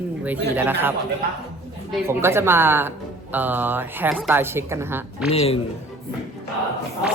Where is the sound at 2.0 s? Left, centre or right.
Centre.